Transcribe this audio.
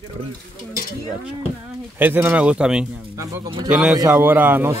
Ese no me gusta a mí. Tampoco mucho. Tiene sabor a no.